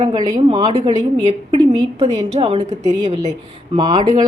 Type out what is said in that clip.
மாடுகளையும் எப்படி மீட்பது என்று அவனுக்கு தெரியவில்லை. மாடுகள்.